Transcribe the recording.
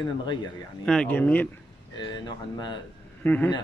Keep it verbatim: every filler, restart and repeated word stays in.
نغير يعني. آه جميل. آه، نوعا ما.